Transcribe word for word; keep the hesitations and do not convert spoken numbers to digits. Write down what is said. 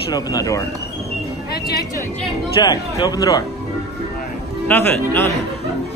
Should open that door. Jack, do it. Jack, Jack, go open the door. Nothing, nothing.